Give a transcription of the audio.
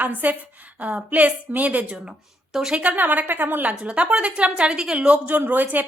Unsafe place মেয়েদের জন্য। তো সেই কারণে আমার একটা কেমন লাগছিল। তারপরে দেখছিলাম চারিদিকে লোকজন রয়েছে।